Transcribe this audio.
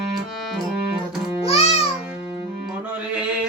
মনরে।